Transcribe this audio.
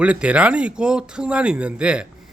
원래 대란이 있고 특란이 있는데.